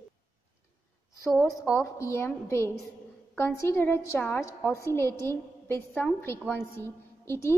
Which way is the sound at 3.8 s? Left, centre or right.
Left.